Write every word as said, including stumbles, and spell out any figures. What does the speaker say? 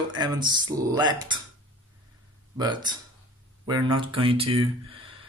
Haven't slept, but we're not going to.